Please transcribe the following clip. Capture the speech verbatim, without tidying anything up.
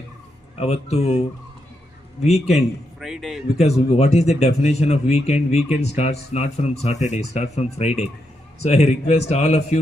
ಅವತ್ತು weekend Friday, because what is the definition of weekend? Weekend starts not from Saturday, start from Friday. So I request all of you.